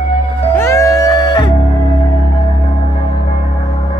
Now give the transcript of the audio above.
(no speech)